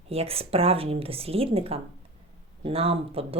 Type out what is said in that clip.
Як справжнім дослідникам, нам подобається.